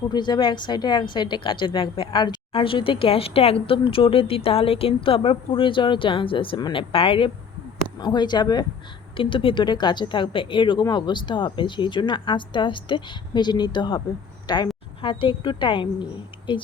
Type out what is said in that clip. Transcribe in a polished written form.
পুড়ে যাবে এক সাইডে, এক সাইডে কাঁচা থাকবে। আর আর যদি গ্যাসটা একদম জোরে দিই তাহলে কিন্তু আবার পুড়ে যাওয়ার চান্স আছে, মানে বাইরে হয়ে যাবে কিন্তু ভেতরে কাঁচা থাকবে, এরকম অবস্থা হবে। সেই জন্য আস্তে আস্তে ভেজে নিতে হবে, টাইম হাতে একটু টাইম নিয়ে। এই।